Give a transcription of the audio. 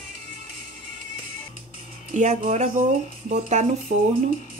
E agora vou botar no forno.